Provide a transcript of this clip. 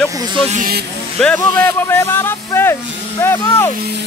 Ku lusozi. Beebo, beebo, beebo abaffe, beebo.